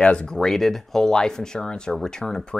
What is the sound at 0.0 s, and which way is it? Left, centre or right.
Speech, left.